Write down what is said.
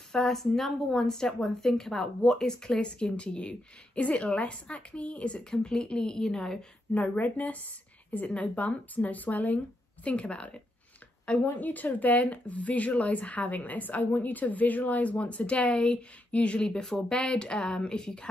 First, number one, step one, think about what is clear skin to you. Is it less acne? Is it completely, you know, no redness? Is it no bumps, no swelling? Think about it. I want you to then visualize having this. I want you to visualize once a day, usually before bed, if you can.